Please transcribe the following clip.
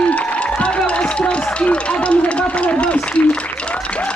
Paweł Ostrowski, Adam Herbata-Herbowski.